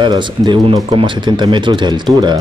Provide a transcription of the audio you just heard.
De 1,70 metros de altura.